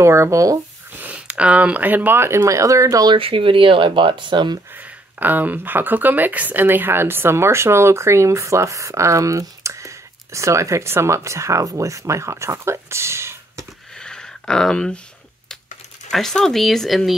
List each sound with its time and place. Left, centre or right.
0.0 s speech: right
0.9 s speech: centre; by 3.1 s right
3.1 s speech: right
5.2 s speech: right
14.0 s a sound: centre
16.1 s speech: centre